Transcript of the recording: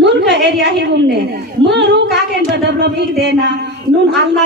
Nun ke area hibum ne meru kaken ba develop ik dena nun alna.